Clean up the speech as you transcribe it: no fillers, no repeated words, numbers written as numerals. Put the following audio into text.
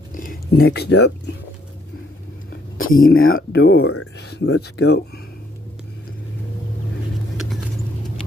Next up, Team Outdoors. Let's go.